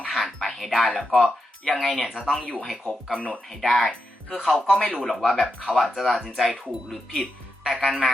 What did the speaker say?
ผ่านไปให้ได้ แล้วก็ยังไงเนี่ยจะต้องอยู่ให้ครบกำหนดให้ได้ คือเขาก็ไม่รู้หรอกว่าแบบเขาอะจะตัดสินใจถูกหรือผิด แต่การมา